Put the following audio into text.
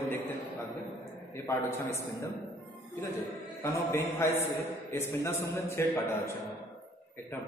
দেখতে লাগবে। এই পার্ট হচ্ছে আমার স্পিন্ডল, ঠিক আছে? কারণ বেঙ্ক ভাইসে স্পিন্ডাল সঙ্গে থ্রেড কাটা আছে আমার একটা।